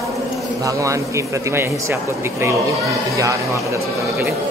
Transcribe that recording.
भगवान की प्रतिमा यहीं से आपको दिख रही होगी। हम जा रहे हैं वहाँ पर दर्शन करने के लिए।